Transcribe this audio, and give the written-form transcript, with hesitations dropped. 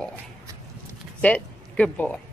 Sit. Good boy.